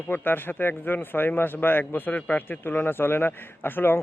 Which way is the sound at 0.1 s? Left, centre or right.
Left.